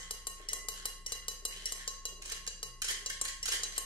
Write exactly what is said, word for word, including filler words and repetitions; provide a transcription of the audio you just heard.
(no speech)